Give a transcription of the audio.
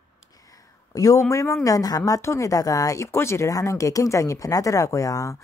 요 물 먹는 하마통에다가 잎꽂이를 하는 게 굉장히 편하더라고요.